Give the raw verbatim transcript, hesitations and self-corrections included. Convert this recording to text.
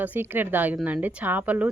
Secret దాగి ఉందండి. చేపలు.